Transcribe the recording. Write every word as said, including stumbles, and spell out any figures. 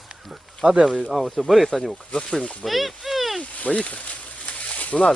А де ви? А, ось, бери, Санюк, за спинку бери. Боїшся? Ну на.